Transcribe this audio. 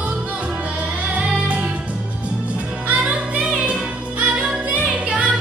Lonely. I don't think I'm.